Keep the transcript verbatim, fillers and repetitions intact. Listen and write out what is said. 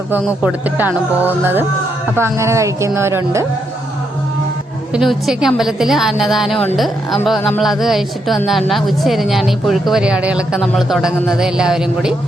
അങ്ങ് കൊടുത്തിട്ടാണ് പോകുന്നത്. അപ്പോൾ അങ്ങനെ കഴിക്കുന്നവരുണ്ട്. പിന്നെ ഉച്ചയ്ക്ക് അമ്പലത്തിൽ അന്നദാനമുണ്ട്. അപ്പോൾ നമ്മളത് കഴിച്ചിട്ട് വന്നാൽ ഉച്ച കഴിഞ്ഞാണ് ഈ പുഴുക്ക് പരിപാടികളൊക്കെ നമ്മൾ തുടങ്ങുന്നത് എല്ലാവരും കൂടി.